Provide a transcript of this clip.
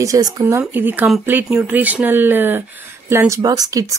చేసుకుందాం. ఇది complete nutritional lunch box kids.